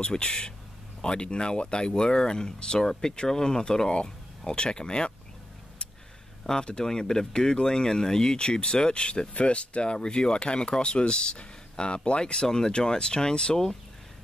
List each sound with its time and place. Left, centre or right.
0.0 s speech: left
3.9 s speech: left
6.5 s speech: centre
9.3 s speech: left